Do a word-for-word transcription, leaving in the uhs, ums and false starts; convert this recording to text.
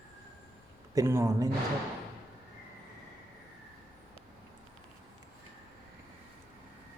เป็นงอนเลยนะครับ